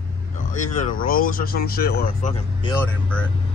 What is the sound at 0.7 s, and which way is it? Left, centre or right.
Speech, left.